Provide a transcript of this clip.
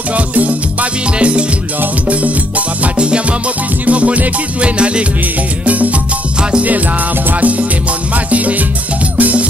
Garson, pa vinn enn soulard. Mo papa ti dir mwa, mo piti, mo kone ki to ena leker. Aster la, mo asize, mo mazine.